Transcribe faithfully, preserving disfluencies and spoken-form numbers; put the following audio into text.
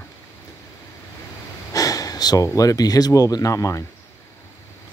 So let it be his will, but not mine.